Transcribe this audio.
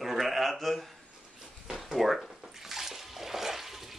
Then we're going to add the wort.